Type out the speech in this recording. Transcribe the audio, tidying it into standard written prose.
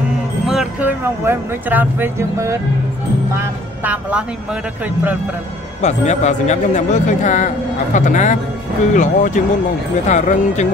មើលឃើញមកវិញមនុស្សច្រើនពេកយើងមើលបានតាមប្រឡោះនេះមើលទៅឃើញព្រិលព្រិល។ បាទសម្រាប់ខ្ញុំអ្នកមើលឃើញថាផាតនាគឺល្អជាងមុនហ្មងមានថារឹងជាង។